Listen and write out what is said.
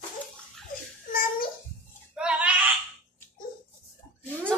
Mommy.